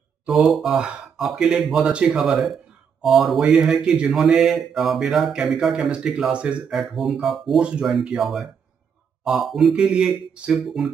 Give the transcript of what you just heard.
तो आपके लिए एक बहुत अच्छी खबर है और वो ये है कि जिन्होंने मेरा Chemica chemistry classes at home का कोर्स ज्वाइन किया हुआ है, उनके लिए, सिर्फ।